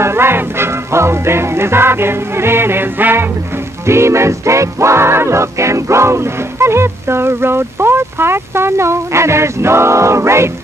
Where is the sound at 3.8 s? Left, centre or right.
Right.